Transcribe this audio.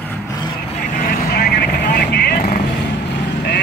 Looks like the red flag gonna come out again.